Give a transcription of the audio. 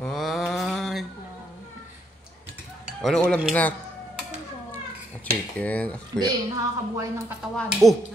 Ay. Ano ulam niyo, nak? Chicken. Hindi, nakakabuhay ng katawan. Oh!